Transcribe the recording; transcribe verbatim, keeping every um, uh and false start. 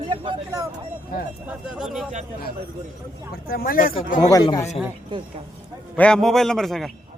Mobile number सांगा भैया, mobile number सांगा.